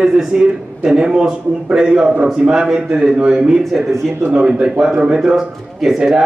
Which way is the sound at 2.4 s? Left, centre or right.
Right.